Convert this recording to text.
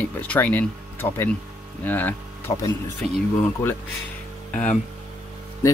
But it's training, topping, I think you want to call it.